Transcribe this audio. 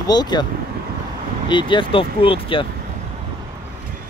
Футболке и те, кто в куртке.